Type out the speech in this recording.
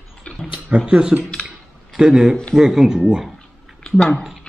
哎，这是这的味儿更足啊，是吧？